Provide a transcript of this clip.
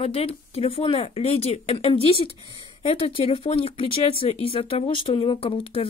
Модель телефона Lady M10. Этот телефон не включается из-за того, что у него короткая.